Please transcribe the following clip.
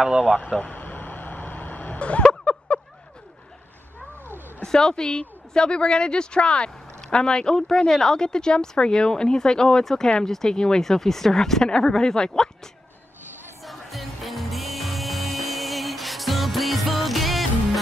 Have a little walk, Soph. Sophie, Sophie, we're going to just try. I'm like, oh, Brendan, I'll get the jumps for you. And he's like, oh, it's okay. I'm just taking away Sophie's stirrups. And everybody's like, what? Something indeed. So please forgive.